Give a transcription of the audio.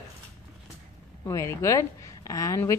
Very good. And which